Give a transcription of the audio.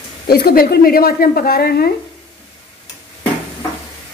तो इसको बिल्कुल मीडियम आंच पे हम पका रहे हैं।